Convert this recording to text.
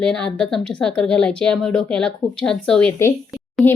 आणि अर्धा चमचा साखर घालायची, यामुळे ढोकळ्याला खूप छान चव येते. हे.